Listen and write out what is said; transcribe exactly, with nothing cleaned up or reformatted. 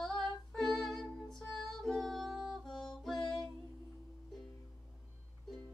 Our friends will move away.